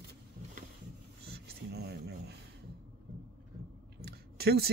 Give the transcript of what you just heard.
69 now. 2.